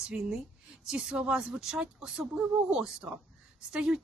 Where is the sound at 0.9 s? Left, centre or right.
Centre.